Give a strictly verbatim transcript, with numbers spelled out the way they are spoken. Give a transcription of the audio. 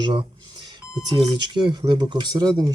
Оці язички глибоко всередині.